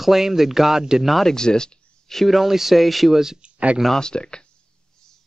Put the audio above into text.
Claim that God did not exist, she would only say she was agnostic.